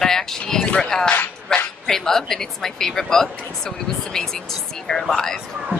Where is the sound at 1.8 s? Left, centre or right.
Centre.